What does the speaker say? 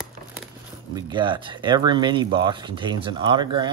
We got every mini box contains an autograph.